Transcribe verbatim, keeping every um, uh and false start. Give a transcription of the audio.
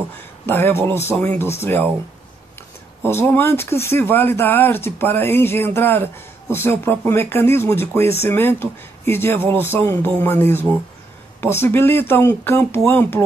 Da Revolução Industrial. Os românticos se valem da arte para engendrar o seu próprio mecanismo de conhecimento e de evolução do humanismo. Possibilita um campo amplo.